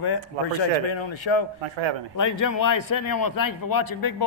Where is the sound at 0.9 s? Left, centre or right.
Left.